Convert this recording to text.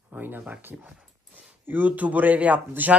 Oyna bakayım. YouTuber evi yaptı. Dışarı.